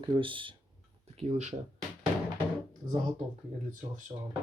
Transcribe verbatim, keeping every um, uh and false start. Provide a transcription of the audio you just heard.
Ось такі лише заготовки є для цього всього.